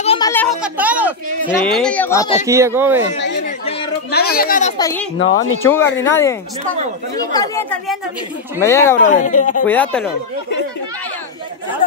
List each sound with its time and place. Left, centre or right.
0.0 s a sound: centre
0.3 s children playing: centre
1.6 s speech: centre
2.4 s speech: centre
3.4 s yodeling: left
4.1 s speech: left
4.7 s speech: centre
5.2 s speech: left
6.0 s speech: centre
9.0 s speech: left
9.7 s speech: centre